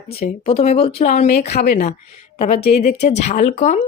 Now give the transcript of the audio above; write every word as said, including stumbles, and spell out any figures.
প্রথমে বলছিল আমার মেয়ে খাবে না, তারপর যেই দেখছে ঝাল কম।